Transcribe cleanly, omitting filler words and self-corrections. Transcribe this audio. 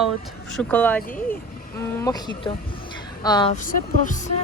От в шоколаді і мохіто. Все про все.